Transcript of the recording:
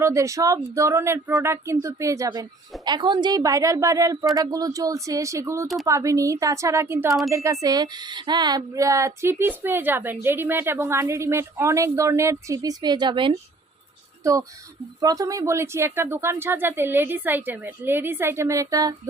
বড়দের সব ধরনের প্রোডাক্ট কিন্তু পেয়ে যাবেন। এখন যেই ভাইরাল ভাইরাল প্রোডাক্টগুলো চলছে সেগুলো তো পাবেনই, তাছাড়া কিন্তু আমাদের কাছে হ্যাঁ থ্রি পিস পেয়ে যাবেন, রেডিমেড এবং আনরেডিমেড অনেক ধরনের থ্রি পিস পেয়ে যাবেন। তো প্রথমেই বলেছি একটা দোকান সাজাতে লেডিস আইটেমের একটা।